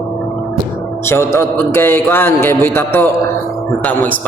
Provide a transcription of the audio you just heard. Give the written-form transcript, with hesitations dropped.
Shout out pud kay kuan, kay Boy Tato. Unta mag.